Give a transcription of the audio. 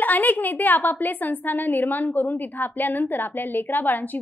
अनेक नेते आपापले संस्थानं निर्माण करून तिथं आपल्यानंतर आपल्या लेकराबाळांची.